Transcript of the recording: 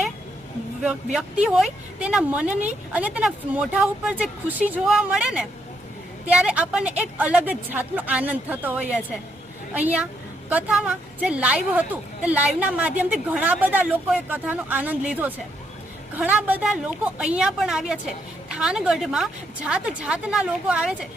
વ્યક્તિ હોય તેના મનની અને તેના મોઢા ઉપર જે ખુશી જોવા મળે ને, ત્યારે આપણને એક અલગ જ જાતનો આનંદ થતો હોય છે. અહીંયા કથામાં જે લાઈવ હતું તે લાઈવના માધ્યમથી ઘણા બધા લોકોએ કથાનો આનંદ લીધો છે. ઘણા બધા લોકો અહીંયા પણ આવ્યા છે. થાનગઢમાં જાત જાતના લોકો આવે છે.